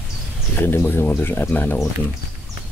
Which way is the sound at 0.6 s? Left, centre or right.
Left.